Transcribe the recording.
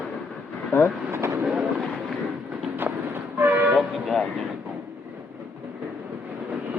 Huh? Dɔkita a jɛn.